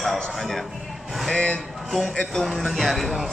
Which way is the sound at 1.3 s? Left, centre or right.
Left.